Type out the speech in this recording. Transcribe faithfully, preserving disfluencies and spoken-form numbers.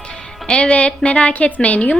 Evet, merak etmeyin.